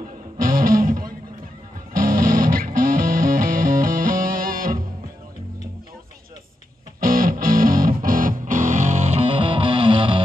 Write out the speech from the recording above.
(no speech)